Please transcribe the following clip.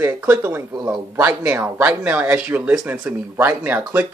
Click the link below right now. Right now, as you're listening to me right now, click